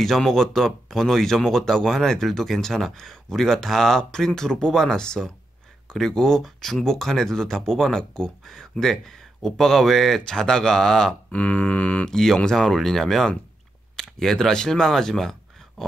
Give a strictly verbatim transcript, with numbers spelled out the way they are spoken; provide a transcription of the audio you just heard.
잊어먹었다, 번호 잊어먹었다고 하는 애들도 괜찮아. 우리가 다 프린트로 뽑아놨어. 그리고 중복한 애들도 다 뽑아놨고. 근데 오빠가 왜 자다가 음, 이 영상을 올리냐면, 얘들아 실망하지 마.